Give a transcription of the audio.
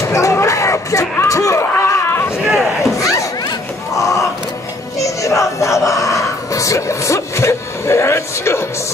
木島様。違う。